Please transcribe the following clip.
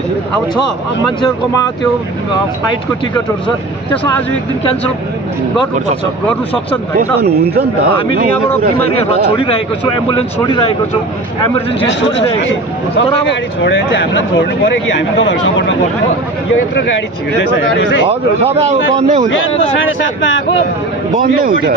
अब छ, अब मान्छेहरूकोमा त्यो फ्लाइटको टिकटहरू छ, त्यसमा आज एक दिन क्यान्सल गर्नुपर्छ, गर्नु सक्छ नि त, होइन? पोस्टपोन हुन्छ नि त। हामीले यहाँबाट बिमारीहरूलाई छोडिरहेको छौँ, एम्बुलेन्स छोडिरहेको छौँ, इमर्जेन्सी छोडिरहेको छौँ, तर अब गाडी छोड्यो भने चाहिँ हामीलाई छोड्नु पऱ्यो कि हामी तपाईँहरू सपोर्टमा पर्नु हो? यो यत्रो गाडी छिर्दैछ, हेर्नुहोस् है। हजुर, सबै अब बन्दै हुन्छ। बिहानको 7:30मा आएको। बन्दै हुन्छ।